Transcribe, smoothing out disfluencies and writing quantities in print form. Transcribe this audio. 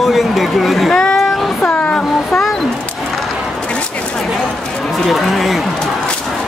ยังเด็กอยู่เลยเนี่ย หนึ่งสองสาม เด็กนั่นเอง